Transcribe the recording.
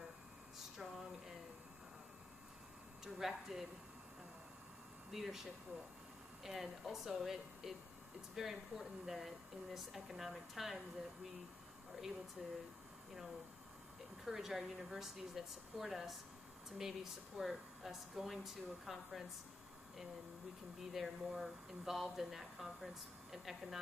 Strong and directed leadership role. And also it's very important that in this economic times that we are able to encourage our universities that support us to maybe support us going to a conference, and we can be there more involved in that conference and economically.